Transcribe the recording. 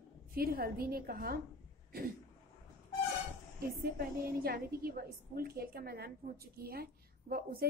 फिर हल्दी ने कहा, इससे पहले यह नहीं जानती थी कि वह स्कूल खेल का मैदान पहुंच चुकी है। वह उसे।